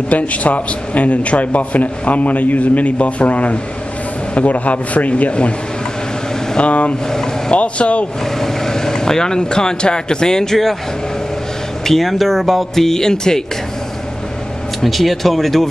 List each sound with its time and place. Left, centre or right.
0.1 s a man's voice: left
6.6 s a man's voice: left
7.1 s speech: centre
7.5 s a man's voice: left
8.4 s speech: centre
11.8 s speech: centre
14.8 s speech: centre